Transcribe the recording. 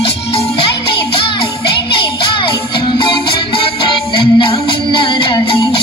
दाहिने बाएं दाहिने बाएं, नन्ना मुन्ना राही।